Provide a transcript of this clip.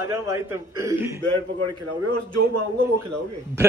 आ जाओ भाई, तुम ब्रेड पकौड़े खिलाओगे और जो मांगूंगा वो खिलाओगे।